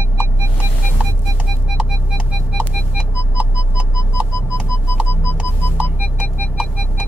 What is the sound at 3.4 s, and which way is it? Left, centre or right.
Music, right.